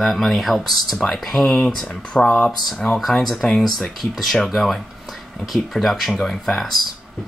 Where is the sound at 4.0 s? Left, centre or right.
Centre.